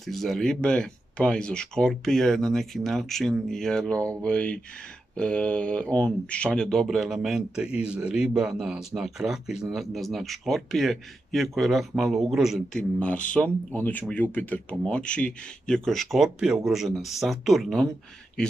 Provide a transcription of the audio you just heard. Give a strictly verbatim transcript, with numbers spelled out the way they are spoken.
Za ribe, pa i za škorpije na neki način, jer ovaj, e, on šalje dobre elemente iz riba na znak raka, na znak škorpije, iako je rak malo ugrožen tim Marsom, onda će mu Jupiter pomoći, iako je škorpija ugrožena Saturnom, iz